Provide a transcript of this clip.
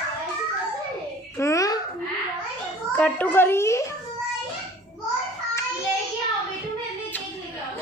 कट्टू करी।